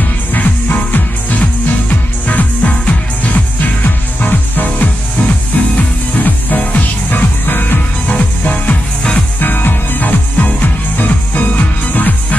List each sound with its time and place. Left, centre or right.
0.3 s music: left
9.4 s music: left